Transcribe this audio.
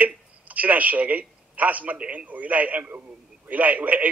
Sidaan sheegay, taas ma dhicin oo Ilaahay waxay.